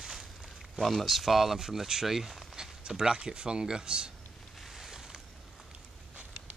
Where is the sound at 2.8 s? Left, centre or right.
Centre.